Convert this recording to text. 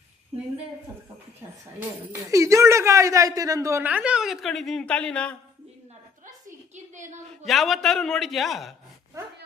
ನಿಂದೇ ಇರ್ತದೆ ಕಪ್ಪು ಕೆಲಸ ಏನು? ಇದೊಳ್ಳೆ ಇದಾಯ್ತೆ ನಂದು. ನಾನೇ ಯಾವಾಗ ಎತ್ಕೊಂಡಿದ್ದೀನಿ ತಾಲಿನ? ನಿನ್ನ ಹತ್ರ ಸಿಕ್ಕಿದ್ದೇನಾದ್ರು. ಯಾವತ್ತಾರು ನೋಡಿದ್ಯಾ?